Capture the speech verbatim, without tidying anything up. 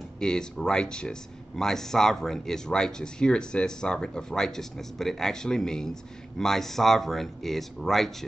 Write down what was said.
Is righteous. My sovereign is righteous. Here it says sovereign of righteousness, but it actually means my sovereign is righteous.